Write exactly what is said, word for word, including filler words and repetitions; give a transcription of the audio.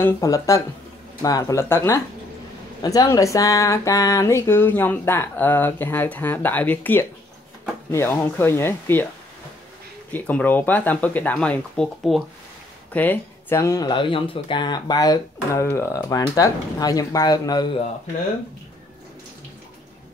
ផលិតទឹក បាទ ផលិតទឹកណា។ អញ្ចឹងដោយសារការនេះគឺខ្ញុំដាក់គេហៅថាដាក់ឲ្យវាគៀកនេះ បងប្អូនឃើញទេ គៀកគៀកគម្រប តាមពិតគេដាក់មកយ៉ាងខ្ពស់ខ្ពស់។ OK អញ្ចឹងឥឡូវខ្ញុំធ្វើការបើកនៅវ៉ានទឹក ហើយខ្ញុំបើកនៅភ្លើង។